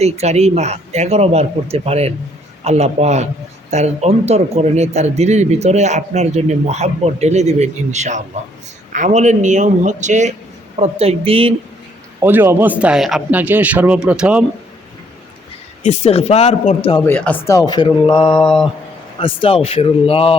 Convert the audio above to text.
কারিমা 11 বার পড়তে পারেন, আল্লাহ পাক তার অন্তরকরণে, তার দিলের ভিতরে আপনার জন্য মহাব্বত ঢেলে দিবেন ইনশাআল্লাহ। আমলের নিয়ম হচ্ছে প্রত্যেক দিন অজু অবস্থায় আপনাকে সর্বপ্রথম ইস্তেগফার পড়তে হবে, আস্তাগফিরুল্লাহ, আস্তাগফিরুল্লাহ।